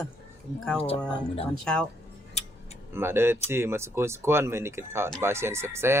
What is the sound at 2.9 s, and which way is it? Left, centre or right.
Speech, centre.